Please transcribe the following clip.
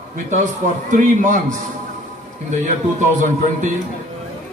With us for 3 months in the year 2020.